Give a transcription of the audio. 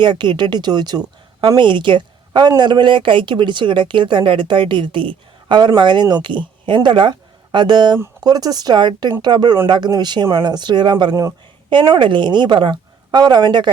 ആക്കി ഇട്ടിട്ട് ചോദിച്ചു. അമ്മ ഇരിക്ക്. അവൻ നിർമ്മലയെ കൈക്ക് പിടിച്ച് കിടക്കയിൽ തന്റെ അടുത്തായിട്ട് ഇരുത്തി. അവർ മകനെ നോക്കി. എന്താടാ? അത് കുറച്ച് സ്റ്റാർട്ടിങ് ട്രബിൾ ഉണ്ടാക്കുന്ന വിഷയമാണ്, ശ്രീറാം പറഞ്ഞു. എന്നോടല്ലേ, നീ പറ. അവർ അവന്റെ